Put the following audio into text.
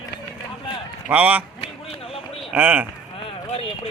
மாமா. ஆ.